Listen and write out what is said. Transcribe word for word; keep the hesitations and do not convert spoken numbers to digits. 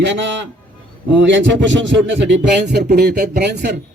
यांना अं, यांचं उपोषण सोडण्यासाठी ब्रायन सर पुढे येत आहेत. Brian sir.